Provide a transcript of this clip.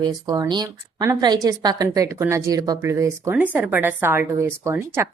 వేసుకొని మనం ఫ్రై చేసి పక్కన పెట్టుకున్న జీడిపప్పులు వేసుకొని సరిపడా సాల్ట్ వేసుకొని.